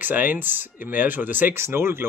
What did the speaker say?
6-1 im ersten oder 6-0, glaube.